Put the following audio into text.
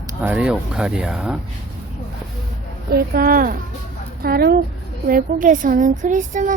아레오카리아. 얘가 다른 외국에서는 크리스마스.